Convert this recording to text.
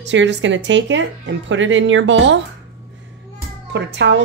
So you're just going to take it and put it in your bowl, put a towel.